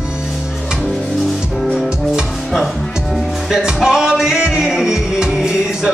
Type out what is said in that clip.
That's all it is.